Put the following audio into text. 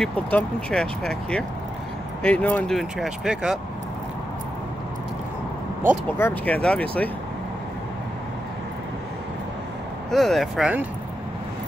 People dumping trash back here. Ain't no one doing trash pickup. Multiple garbage cans, obviously. Hello there, friend.